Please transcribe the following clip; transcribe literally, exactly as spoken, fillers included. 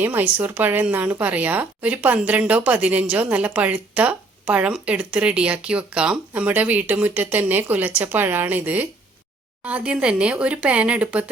മൈസൂർ പഴം എന്നാണ് പറയാ. ഒരു പന്ത്രണ്ടോ പതിനഞ്ചോ നല്ല പഴുത്ത പഴം എടുത്ത് റെഡിയാക്കി വെക്കാം. നമ്മുടെ വീട്ടുമുറ്റത്ത് തന്നെ കുലച്ച പഴമാണിത്. ആദ്യം തന്നെ ഒരു പാൻ അടുപ്പത്ത്.